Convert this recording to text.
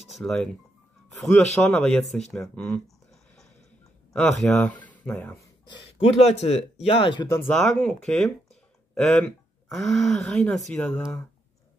Leiden. Früher schon, aber jetzt nicht mehr. Ach ja, naja. Gut, Leute, ja, ich würde dann sagen, okay. Ah, Rainer ist wieder da.